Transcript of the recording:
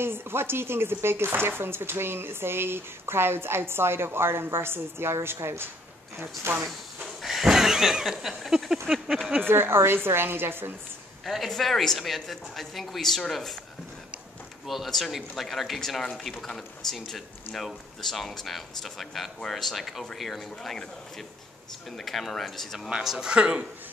What do you think is the biggest difference between, say, crowds outside of Ireland versus the Irish crowd performing? Is there any difference? It varies. I mean, I think we sort of, well, certainly, like at our gigs in Ireland, people kind of seem to know the songs now and stuff like that. Whereas, like over here, I mean, we're playing in a, if you spin the camera around, you see it's a massive room.